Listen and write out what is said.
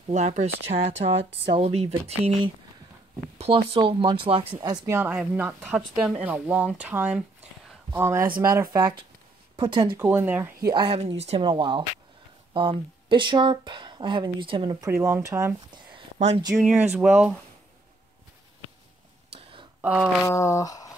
Lapras, Chatot, Celebi, Victini, Plusle, Munchlax, and Espeon. I have not touched them in a long time. As a matter of fact, put Tentacool in there. I haven't used him in a while. Bisharp, I haven't used him in a pretty long time. Mime Jr. as well.